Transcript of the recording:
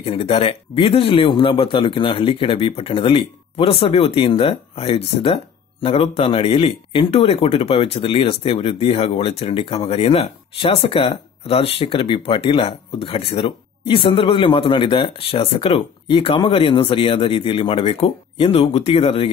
ನೀಡಿದ್ದಾರೆ. ಬೀದರ್ ಜಿಲ್ಲೆಯ ಹುಮನಾಬಾದ್ ತಾಲೂಕಿನ ಹಳ್ಳಿಖೇಡ ಬಿ ಪಟ್ಟಣದಲ್ಲಿ ಪುರಸಭೆ ವತಿಯಿಂದ ಆಯೋಜಿಸಿದ ನಗರೋತ್ಥಾನ ಅಡಿಯಲ್ಲಿ 8.5 ಕೋಟಿ ರೂಪಾಯಿ ವೆಚ್ಚದಲ್ಲಿ ರಸ್ತೆ ಅಭಿವೃದ್ಧಿ ಹಾಗೂ ಒಳಚರಂಡಿ ಕಾಮಗಾರಿಯನ್ನು ಶಾಸಕ ರಾಜಶೇಖರ ಬಿ ಪಾಟೀಲ ಉದ್ಘಾಟಿಸಿದರು. ಈ ಸಂದರ್ಭದಲ್ಲಿ ಮಾತನಾಡಿದ ಶಾಸಕರು, ಈ ಕಾಮಗಾರಿಯನ್ನು ಸರಿಯಾದ ರೀತಿಯಲ್ಲಿ ಮಾಡಬೇಕು ಎಂದು ಗುತ್ತಿಗೆದಾರರಿಗೆ.